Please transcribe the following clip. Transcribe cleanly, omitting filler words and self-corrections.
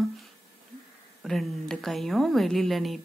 ரெண்டு கையும் வெளியில நீட்டி.